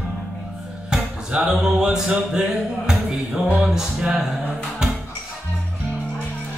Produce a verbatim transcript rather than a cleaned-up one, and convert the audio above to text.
'Cause I don't know what's up there beyond the sky.